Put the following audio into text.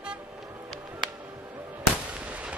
(no speech)